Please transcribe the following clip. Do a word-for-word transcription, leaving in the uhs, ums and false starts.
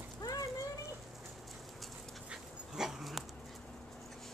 Hi, Mooney.